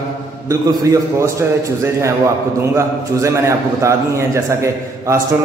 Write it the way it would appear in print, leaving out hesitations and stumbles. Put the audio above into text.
बिल्कुल free of cost चूज़े जो हैं वो आपको दूंगा। चूज़े मैंने आपको बता दी हैं, जैसा कि।